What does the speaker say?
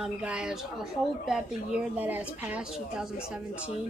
Guys, I hope that the year that has passed, 2017,